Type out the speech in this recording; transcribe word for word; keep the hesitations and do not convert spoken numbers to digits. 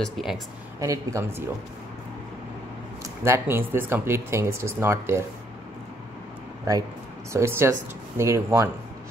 Just be x, and it becomes zero. That means this complete thing is just not there, right? So it's just negative one.